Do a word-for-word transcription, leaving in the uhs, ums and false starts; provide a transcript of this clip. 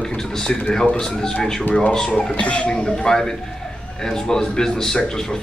Looking to the city to help us in this venture. We also are petitioning the private as well as business sectors for.